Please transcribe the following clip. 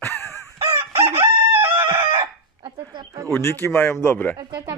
A tata Uniki mają dobre. A tata.